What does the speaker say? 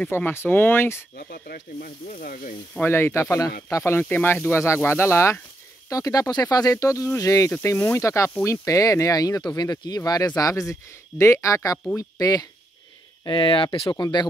Informações. Lá para trás tem mais duas águas ainda. Olha aí, tá falando que tem mais duas aguadas lá. Então aqui dá para você fazer de todos os jeitos. Tem muito acapu em pé, né? Ainda tô vendo aqui várias árvores de acapu em pé. É, a pessoa quando derruba